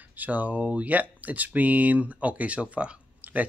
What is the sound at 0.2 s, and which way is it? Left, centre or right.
Speech, centre.